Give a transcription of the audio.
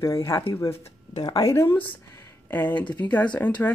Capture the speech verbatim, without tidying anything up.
Very happy with their items. And if you guys are interested,